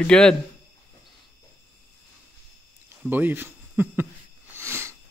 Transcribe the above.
Good, I believe.